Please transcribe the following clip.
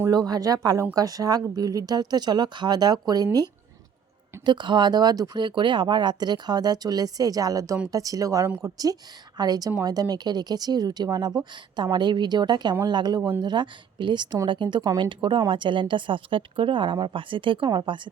মূলো ভাজা, পালংকা শাক, বিউলির ডাল। তো চলো খাওয়া দাওয়া করে নিই। তো খাওয়া দাওয়া দুপুরে করে আবার রাত্রে খাওয়া দাওয়া চলে এসেছে। এই যে আলুর দমটা ছিল গরম করছি, আর এই যে ময়দা মেখে রেখেছি, রুটি বানাবো। তো আমার এই ভিডিওটা কেমন লাগলো বন্ধুরা, প্লিজ তোমরা কিন্তু কমেন্ট করো, আমার চ্যানেলটা সাবস্ক্রাইব করো, আর আমার পাশে থেকো, আমার পাশে।